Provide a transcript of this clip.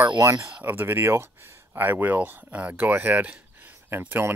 Part one of the video, I will go ahead and film.